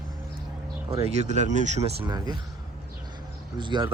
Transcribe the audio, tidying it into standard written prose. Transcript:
Oraya girdiler mi üşümesinler diye. Rüzgarda.